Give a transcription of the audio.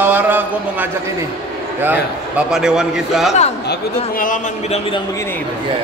Musyawarah, gue mau ngajak ini, ya, Bapak Dewan kita. Aku tuh pengalaman bidang-bidang begini gitu. Iya.